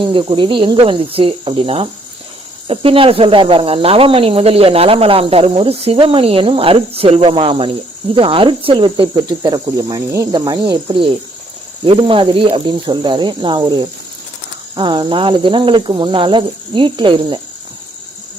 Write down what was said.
கூடியது எங்க வந்துச்சு அப்படின்னா பின்னால சொல்றார் பாருங்க, நவமணி முதலிய நலமலாம் தரும் ஒரு சிவமணி எனும் அருட்செல்வமாமணி. இது அருட்செல்வத்தை பெற்றுத்தரக்கூடிய மணி. இந்த மணியை எப்படி எது மாதிரி அப்படின்னு சொல்றாரு. நான் ஒரு 4 தினங்களுக்கு முன்னால வீட்டில் இருந்தேன்.